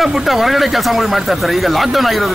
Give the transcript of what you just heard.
ಪುಟ್ಟ ಹೊರಗಡೆ ಕೆಲಸ ಮಾಡ್ತಾ ಇರ್ತಾರೆ. ಈಗ ಲಾಕ್ಡೌನ್ ಆಗಿರೋದ್ರಿಂದ.